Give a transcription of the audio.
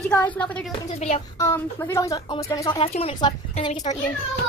You guys, without further ado, let's get into this video. My food's almost done. It has 2 more minutes left, and then we can start eating.